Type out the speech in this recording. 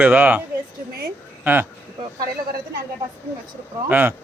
வேஸ்ட்டுமே இப்போ கடையில் வர்றது நாங்கள் டஸ்ட்பின் வச்சிருக்கிறோம்.